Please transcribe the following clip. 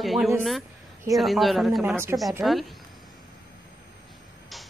Aquí hay una saliendo de la recámara principal.